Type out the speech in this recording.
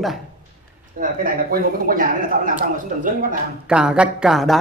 Này. Cái này là quên hôm không có nhà nên là thợ nó làm xong rồi xuống tầng dưới mới bắt làm. Cả gạch cả đá.